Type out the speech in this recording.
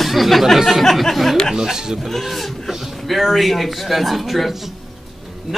Very expensive trips.